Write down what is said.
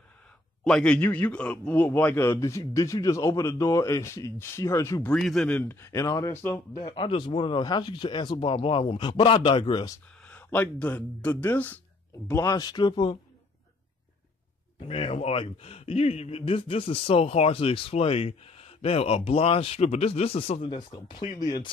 Like did you just open the door and she heard you breathing and all that stuff? That I just want to know how you get your ass whooped by a blonde woman. But I digress. Like this blonde stripper, man, like this is so hard to explain. Damn, a blonde stripper. This is something that's completely